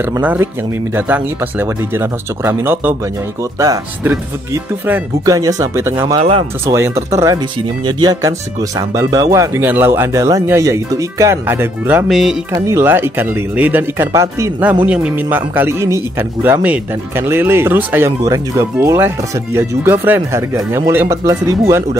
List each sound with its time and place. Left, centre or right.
0.2 s speech: centre
6.1 s speech: right
6.6 s speech: centre
12.5 s speech: centre